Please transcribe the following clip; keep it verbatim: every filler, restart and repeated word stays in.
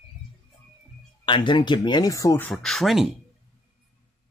And didn't give me any food for Trini.